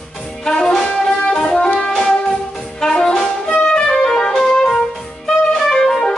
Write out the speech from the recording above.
(no speech)